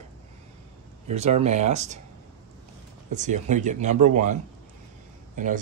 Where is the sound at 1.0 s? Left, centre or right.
Centre.